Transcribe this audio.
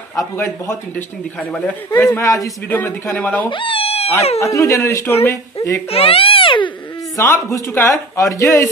आपको गाइस बहुत इंटरेस्टिंग दिखाने वाले हैं। गाइस मैं आज इस वीडियो में दिखाने वाला हूँ, आज अतनु जनरल स्टोर में एक सांप घुस चुका है और ये इस